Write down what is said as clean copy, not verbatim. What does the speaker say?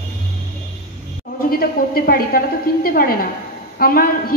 সহযোগিতা করতে পারি, তারা তো কিনতে পারে না। আমার।